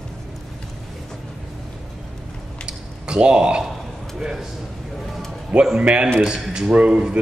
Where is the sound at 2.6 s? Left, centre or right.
Centre.